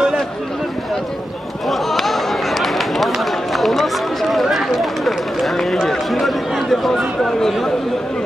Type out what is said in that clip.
O nasıl bir şey ya? Şurada bir defansı daha.